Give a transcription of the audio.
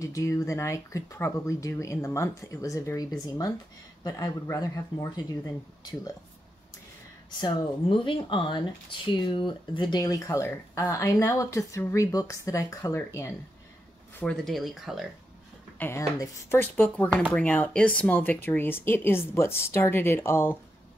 To do than I could probably do in the month. It was a very busy month, but I would rather have more to do than too little. So moving on to the daily color. I am now up to 3 books that I color in for the daily color. And the first book we're going to bring out is Small Victories. It is what started it all.